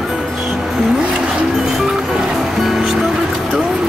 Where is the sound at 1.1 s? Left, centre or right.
Centre.